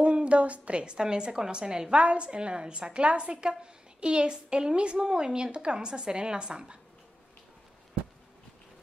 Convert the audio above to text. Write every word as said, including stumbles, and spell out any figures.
Un, dos, tres. También se conoce en el vals, en la danza clásica, y es el mismo movimiento que vamos a hacer en la samba.